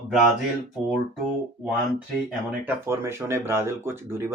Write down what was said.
Brazil 4-2-1-3 এমন একটা ফরমেশনে Brazil coach.